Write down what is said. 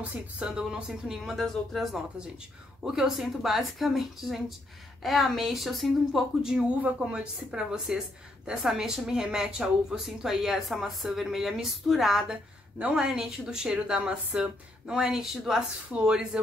Sinto sândalo, não sinto nenhuma das outras notas, gente. O que eu sinto basicamente, gente, é a ameixa. Eu sinto um pouco de uva, como eu disse pra vocês. Essa ameixa me remete à uva. Eu sinto aí essa maçã vermelha misturada. Não é nítido o cheiro da maçã, não é nítido as flores. Eu